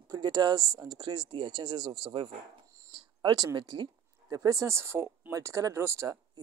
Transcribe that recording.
Predators and increase their chances of survival. Ultimately, the presence for multicolored rooster.